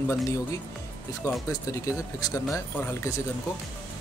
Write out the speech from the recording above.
बंद नहीं होगी। इसको आपको इस तरीके से फिक्स करना है और हल्के से गन को।